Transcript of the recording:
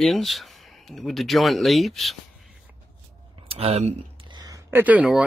With the giant leaves. They're doing all right.